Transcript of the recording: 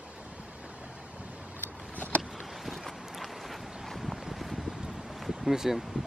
Let me see him.